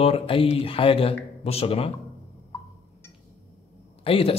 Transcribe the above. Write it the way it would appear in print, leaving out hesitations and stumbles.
اي حاجة. بصوا يا جماعة، اي.